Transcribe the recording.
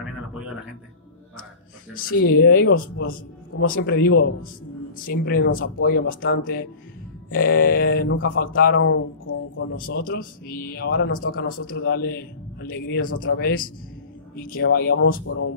También el apoyo de la gente para el partido. Sí, ellos, pues, como siempre digo, siempre nos apoyan bastante. Nunca faltaron con nosotros y ahora nos toca a nosotros darle alegrías otra vez y que vayamos por un